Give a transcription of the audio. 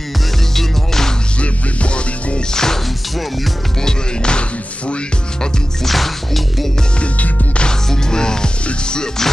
Niggas and hoes, everybody wants something from you, but ain't nothing free. I do for people, but what can people do for me? Except.